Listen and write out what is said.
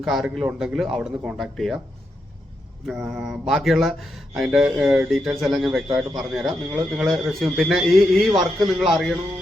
ആരെങ്കിലും ഉണ്ടെങ്കിൽ അവിടെ നിന്ന് കോൺടാക്ട് ചെയ്യാം. ബാക്കിയുള്ള അതിന്റെ ഡീറ്റെയിൽസ് എല്ലാം ഞാൻ വ്യക്തമായിട്ട് പറഞ്ഞുതരാം. നിങ്ങൾ റെസ്യൂം, പിന്നെ ഈ വർക്ക് നിങ്ങൾ അറിയണോ.